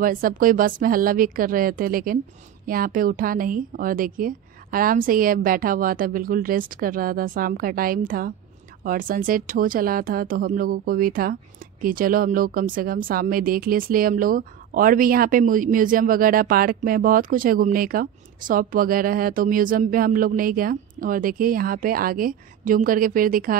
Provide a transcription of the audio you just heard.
सब कोई बस में हल्ला भी कर रहे थे, लेकिन यहाँ पे उठा नहीं। और देखिए आराम से ये बैठा हुआ था, बिल्कुल रेस्ट कर रहा था। शाम का टाइम था और सनसेट हो चला था, तो हम लोगों को भी था कि चलो हम लोग कम से कम शाम में देख लिए। इसलिए हम लोग और भी यहाँ पे म्यूज़ियम वगैरह पार्क में बहुत कुछ है घूमने का, शॉप वगैरह है, तो म्यूज़ियम पे हम लोग नहीं गया। और देखिए यहाँ पे आगे जूम करके फिर दिखा।